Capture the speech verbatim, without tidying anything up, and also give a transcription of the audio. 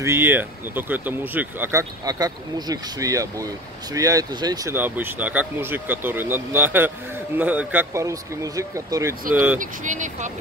Швее, но только это мужик. А как, а как мужик швея будет? Швея — это женщина обычно, а как мужик, который на, на, на- как по-русски мужик, который э, Сотрудник швейной фабрики.